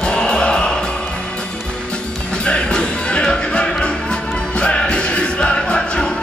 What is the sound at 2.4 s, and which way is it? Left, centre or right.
Music, centre.